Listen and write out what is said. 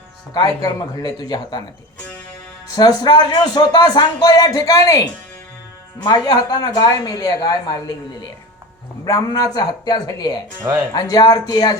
काय कर्म घडले तुझ्या हातानं ते. सहस्रार्जुन स्वतः सांगतो या ठिकाणी, माझ्या हातानं गाय मेली आहे, गाय मारली गेलेली आहे, ब्राह्मणाचा हत्या झाली आहे. आणि ज्या अर्थी या.